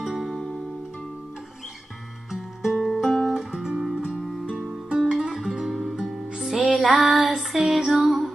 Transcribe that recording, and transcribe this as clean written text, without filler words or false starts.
C'est la saison.